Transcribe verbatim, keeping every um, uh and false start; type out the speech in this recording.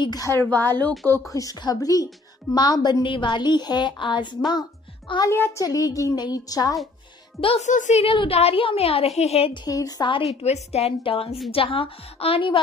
घर वालों को खुशखबरी, मां बनने वाली है आजमा, आलिया चलेगी नई चाल। दोस्तों, सीरियल उडारिया में आ रहे हैं ढेर सारे twist and turns, जहां आने वाले।